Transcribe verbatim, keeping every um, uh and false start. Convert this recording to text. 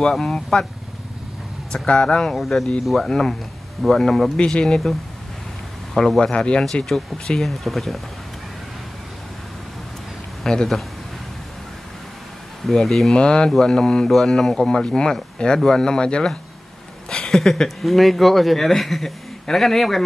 Dua puluh empat, sekarang udah di dua puluh enam, dua puluh enam lebih sih ini tuh. Kalau buat harian sih cukup sih ya. Coba coba. Nah itu tuh dua puluh lima, dua puluh enam, dua puluh enam koma lima ya, dua puluh enam aja lah. Nego aja. Karena kan ini.